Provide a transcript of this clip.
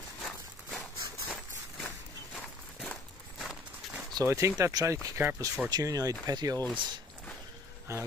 So I think that Trachycarpus fortunei, the petioles, and